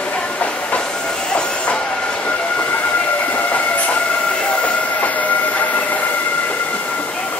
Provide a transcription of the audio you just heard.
(no speech)